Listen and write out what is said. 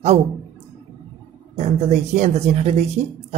ଆଉ ଏନ୍ତା ଦେଇଛି, ଏନ୍ତା ଚିହ୍ନଟେ ଦେଇଛି।